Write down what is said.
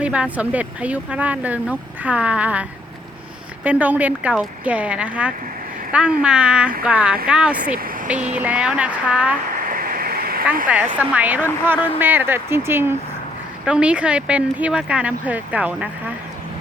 พยาบาลสมเด็จพยุพราชเลิงนกทา เป็นโรงเรียนเก่าแก่นะคะ ตั้งมากว่า 90 ปีแล้วนะคะ ตั้งแต่สมัยรุ่นพ่อรุ่นแม่แต่จริง ๆ ตรงนี้เคยเป็นที่ว่าการอำเภอเก่านะคะ